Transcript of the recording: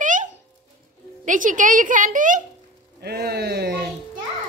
Did she give you candy?